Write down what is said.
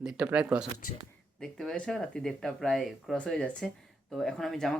1:30 প্রায় ক্রস হচ্ছে, দেখতে পেয়েছো রাত্রি 1:30 প্রায় ক্রস হয়ে যাচ্ছে। তো এখন আমি জামা